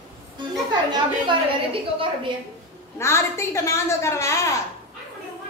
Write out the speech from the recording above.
உட்காருங்க, அப்படியே உட்காருங்க. ரித்திக் உட்காரு அப்படியே. நான் ரித்திக்கிட்ட நான் வந்து உட்காரவா?